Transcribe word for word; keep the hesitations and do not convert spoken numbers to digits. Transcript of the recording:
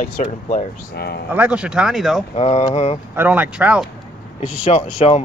Like certain players. Uh, I like Oshitani though. Uh huh. I don't like Trout. You should show show him.